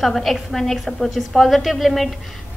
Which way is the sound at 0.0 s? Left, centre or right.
Centre.